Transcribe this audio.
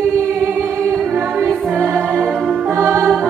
Represent the